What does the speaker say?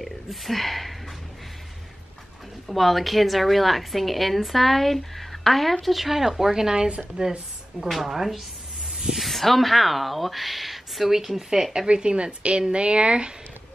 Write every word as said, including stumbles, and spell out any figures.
While the kids are relaxing inside, I have to try to organize this garage somehow so we can fit everything that's in there.